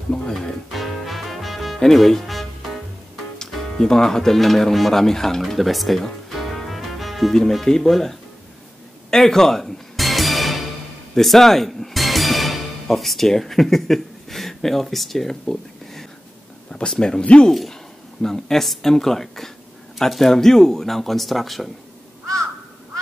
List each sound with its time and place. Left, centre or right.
0.3 s speech: centre
0.7 s music: centre
1.8 s speech: centre
3.3 s speech: centre
5.5 s music: centre
7.6 s speech: centre
9.1 s music: centre
11.1 s speech: centre
16.7 s speech: left
17.5 s speech: centre